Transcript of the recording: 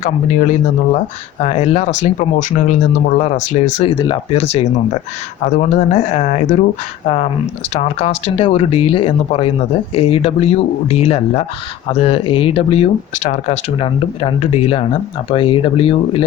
കമ്പനികളിൽ നിന്നുള്ള എല്ലാ റെസ്ലിംഗ് പ്രൊമോഷനുകളിൽ നിന്നുമുള്ള റെസ്ലേഴ്സ് ഇതിൽ അപ്പിയർ ചെയ്യുന്നുണ്ട്. അതുകൊണ്ട് തന്നെ ഇതൊരു സ്റ്റാർ കാസ്റ്റിന്റെ ഒരു ഡീല് എന്ന് പറയുന്നത് AEW ഡീലല്ല, അത് AEWയും സ്റ്റാർ കാസ്റ്റും രണ്ടും രണ്ട് ഡീലാണ്. അപ്പോൾ AEWയിലെ